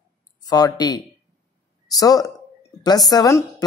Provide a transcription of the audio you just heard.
40. So plus 7.